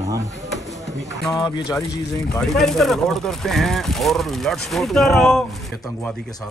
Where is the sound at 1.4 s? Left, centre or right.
Centre.